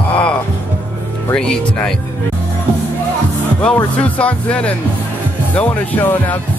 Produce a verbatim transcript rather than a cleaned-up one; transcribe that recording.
Ah, we're gonna eat tonight. Well, we're two songs in and no one is showing up.